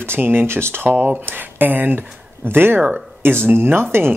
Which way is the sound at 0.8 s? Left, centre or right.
Right.